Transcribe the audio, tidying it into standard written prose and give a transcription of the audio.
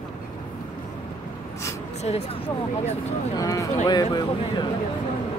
Ça laisse toujours en rade ce truc. Ouais, oui.